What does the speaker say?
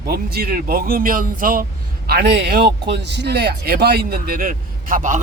먼지를 먹으면서 안에 에어컨 실내 에바 있는 데를 다.